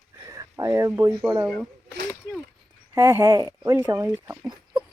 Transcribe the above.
আর বই পড়াবো। হ্যাঁ হ্যাঁ, welcome welcome.